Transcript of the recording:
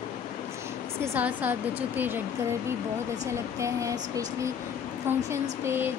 इसके साथ साथ बच्चों पे रेड कलर भी बहुत अच्छा लगता है, स्पेशली फंक्शंस पे।